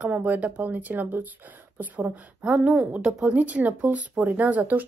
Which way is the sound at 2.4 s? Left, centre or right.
Centre.